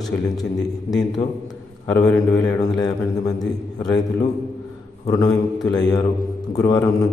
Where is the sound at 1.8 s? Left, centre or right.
Centre.